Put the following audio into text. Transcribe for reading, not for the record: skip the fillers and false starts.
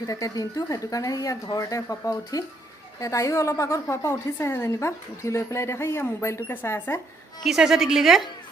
থাকে দিনটো, সেইটো কাৰণে ইয়াৰ ঘৰতে শোৱাৰ পৰা উঠি, তাইও অলপ আগত শোৱাৰ পৰা উঠিছেহে যেনিবা। উঠি লৈ পেলাই দেখা ইয়াৰ মোবাইলটোকে চাই আছে। কি চাইছা টিকলিকে?